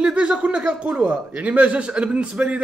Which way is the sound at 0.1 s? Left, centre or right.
Right.